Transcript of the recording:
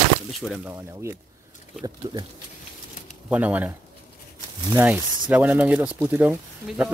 Let me show them that one now. Wait. Look there. Look there. One one. Nice. So that one now you just put it down.